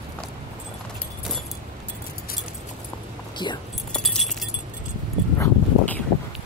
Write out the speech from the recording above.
Kia. Kia.